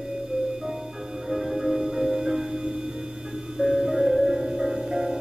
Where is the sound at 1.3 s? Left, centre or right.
Centre.